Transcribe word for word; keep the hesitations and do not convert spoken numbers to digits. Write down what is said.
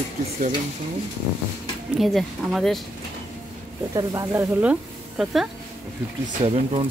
Fifty seven pound. এই যে আমাদের টোটাল বাজার হলো কত? Fifty seven pound.